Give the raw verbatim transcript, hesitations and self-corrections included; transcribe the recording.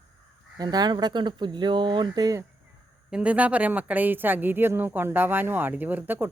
എന്താണ് ഇവിടെ കൊണ്ട് പുല്ലോണ്ട് എന്തെന്നാ പറയാ മക്കളെ, ഈ ചകിരിയൊന്നും കൊണ്ടാവാനും ആടില്ല, വെറുതെ.